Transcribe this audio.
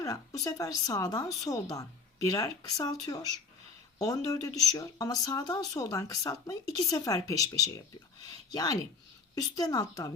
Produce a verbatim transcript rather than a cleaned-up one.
Bu sefer sağdan soldan birer kısaltıyor. on dörde düşüyor ama sağdan soldan kısaltmayı iki sefer peş peşe yapıyor. Yani üstten alttan.